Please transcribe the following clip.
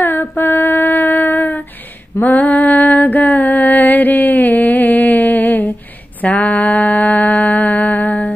प म ग रे सा.